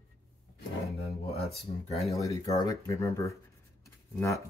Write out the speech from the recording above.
And then we'll add some granulated garlic. Remember, not